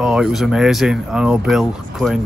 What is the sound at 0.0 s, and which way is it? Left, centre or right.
Speech, centre.